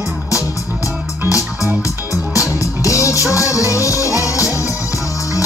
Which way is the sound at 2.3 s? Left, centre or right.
Left.